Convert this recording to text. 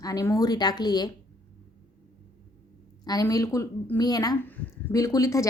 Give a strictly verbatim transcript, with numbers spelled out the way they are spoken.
आणि मोहरी टाकली आहे. आणि बिलकुल मी आहे ना बिलकुल इथं.